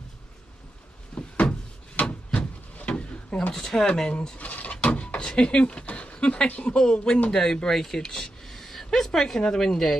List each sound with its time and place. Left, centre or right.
1.1 s door: left
3.5 s speech: centre
4.4 s drawer open or close: left
4.7 s a sound: left
5.9 s speech: left
6.7 s speech: left